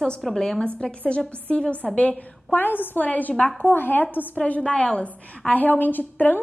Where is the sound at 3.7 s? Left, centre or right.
Left.